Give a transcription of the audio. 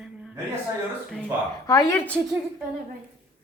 Nereye sayıyoruz? Mutfağa. Hayır, çekil git, ben ebe.